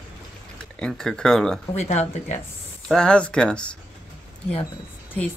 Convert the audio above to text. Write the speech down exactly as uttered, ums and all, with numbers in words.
Inca Kola. Without the gas. That has gas. Yeah, but it tastes.